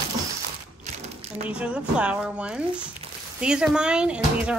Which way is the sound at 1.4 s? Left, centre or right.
Centre.